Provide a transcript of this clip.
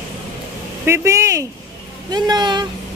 Baby! Doon na.